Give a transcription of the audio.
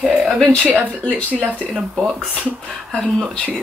Okay, I've literally left it in a box. I have not treated